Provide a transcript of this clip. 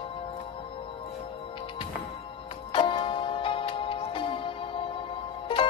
(no speech)